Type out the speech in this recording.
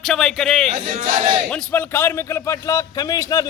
వైఖరి, మున్సిపల్ కార్మికుల పట్ల కమిషనర్.